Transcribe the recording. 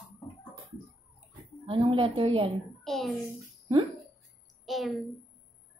Anong letter yan? M. Hmm? M.